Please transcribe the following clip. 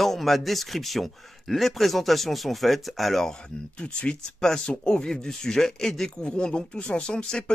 Dans ma description. Les présentations sont faites, alors tout de suite, passons au vif du sujet et découvrons donc tous ensemble ces petits.